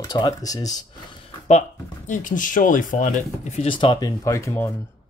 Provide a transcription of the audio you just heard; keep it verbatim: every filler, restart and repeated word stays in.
What type this is, but you can surely find it if you just type in Pokemon.